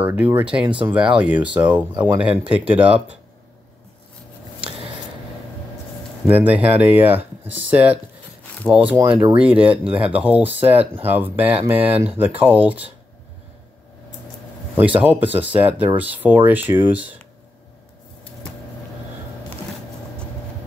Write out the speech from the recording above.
Do retain some value, so I went ahead and picked it up. And then they had a set. I've always wanted to read it, and they had the whole set of Batman the Cult. At least I hope it's a set. There was 4 issues.